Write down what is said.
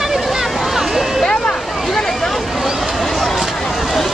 Bella, you gonna jump?